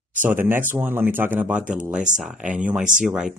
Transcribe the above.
So the next one, let me talking about the Lisa, and you might see right